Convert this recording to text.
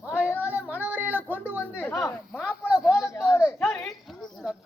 ஆகையினாலே மணவரையில கொண்டு வந்து மாப்பிள கோலத்தோடு சரி. இந்த.